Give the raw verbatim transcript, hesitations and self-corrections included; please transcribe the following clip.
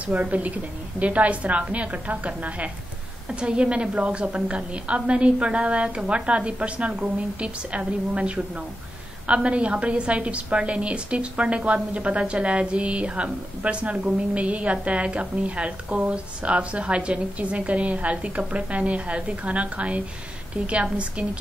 Word पे लिख देनी है। डेटा इस तरह आपने इकट्ठा करना है। अच्छा, ये मैंने ब्लॉग्स ओपन कर लिए। अब मैंने पढ़ा हुआ है कि what are the personal grooming tips every woman should know। अब मैंने यहाँ पर ये सारी टिप्स पढ़ लेनी है। इस टिप्स पढ़ने के बाद मुझे पता चला है जी, हम पर्सनल ग्रूमिंग में यही आता है कि अपनी हेल्थ को साफ से हाइजेनिक चीज़ें करें, हेल्थी कपड़े पहने, हेल्थी खाना खाएं, ठीक है, अपनी स्किन की।